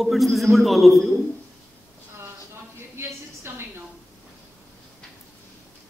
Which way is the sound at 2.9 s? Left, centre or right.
Right.